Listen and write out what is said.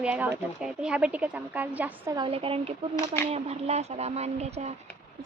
गावतात काय. तर ह्या बेटिकच आमका जास्त गावले, कारण की पूर्णपणे भरला सगळा मानग्याच्या.